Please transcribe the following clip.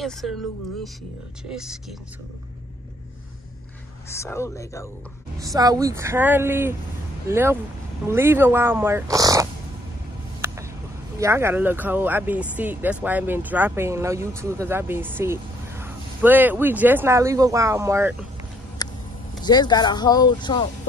Into the new windshield. Just get into it. So let go. So we currently leaving Walmart. Yeah, I got a little cold. I been sick. That's why I ain't been dropping no YouTube, because I been sick. But we just not leaving Walmart. Just got a whole trunk.